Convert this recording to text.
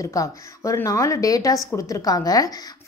ஒரு நாலு டேட்டாஸ் கொடுத்துருக்காங்க.